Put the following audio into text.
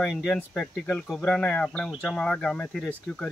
Indian spectacle કોબરાને આપણે ઊંચામાળા ગામેથી rescue કરી.